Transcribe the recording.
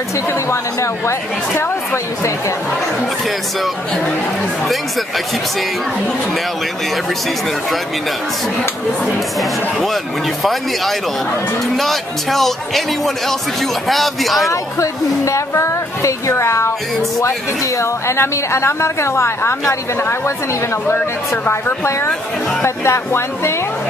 Particularly want to know what, tell us what you're thinking. Okay, so things that I keep seeing now lately every season that are driving me nuts. One, when you find the idol, do not tell anyone else that you have the idol. I could never figure out what the deal, and I mean, and I'm not going to lie, I wasn't even a learned Survivor player, but that one thing,